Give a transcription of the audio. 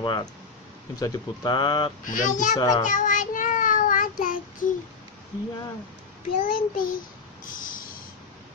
Lewat. Ini bisa diputar, kemudian bisa. Pesawatnya lewat lagi. Iya. Berhenti.